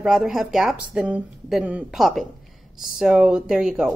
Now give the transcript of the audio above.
I'd rather have gaps than popping. So there you go.